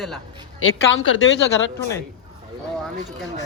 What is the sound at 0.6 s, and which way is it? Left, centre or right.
Speech, left.